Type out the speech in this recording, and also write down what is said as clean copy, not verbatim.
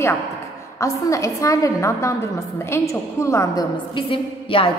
Yaptık. Aslında eterlerin adlandırmasında en çok kullandığımız bizim yaygın.